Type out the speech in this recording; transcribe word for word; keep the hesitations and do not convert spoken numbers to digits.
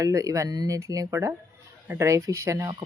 ఇవన్నిటిని కూడా dry fish అనే ఒక.